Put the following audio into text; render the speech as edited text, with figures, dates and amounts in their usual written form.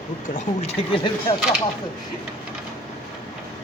হুট করে উল্টে গেলে। আছে।